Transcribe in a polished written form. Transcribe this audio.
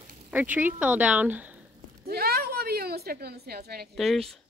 Our tree fell down. Yeah, Wubby almost stepped on the snails right next to There's.